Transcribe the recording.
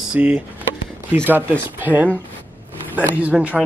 See, he's got this pin that he's been trying.